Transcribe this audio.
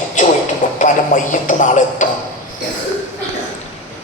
പോയിട്ടുണ്ട്, ഉപ്പാന്റെ മയ്യത്ത് നാളെ എത്തും.